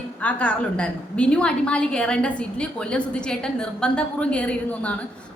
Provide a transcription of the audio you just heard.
ആ കാറിലുണ്ടായിരുന്നു. ബിനു അടിമാലി കയറേണ്ട സീറ്റിൽ കൊല്ലം സുധിച്ചേട്ടൻ നിർബന്ധപൂർവ്വം കയറിയിരുന്നു എന്നാണ്.